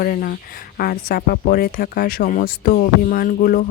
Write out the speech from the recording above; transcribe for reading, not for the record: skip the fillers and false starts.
না, আর চাপা পড়ে থাকা সমস্ত অভিমানগুলো।